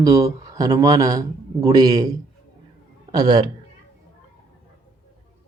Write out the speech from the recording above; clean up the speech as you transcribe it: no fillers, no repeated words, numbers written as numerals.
ಒಂದು ಹನುಮಾನ ಗುಡಿ ಅದರಿ.